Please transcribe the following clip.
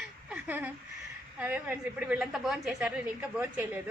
అదే ఫ్రెండ్స్, ఇప్పుడు వీళ్ళంతా భోజనం చేశారు, నేను ఇంకా భోజనం చేయలేదు.